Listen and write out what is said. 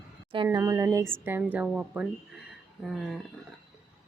त्यांना म्हणलं next time जाऊ आपण.